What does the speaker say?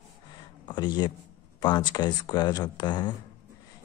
और ये 5 का स्क्वायर होता है।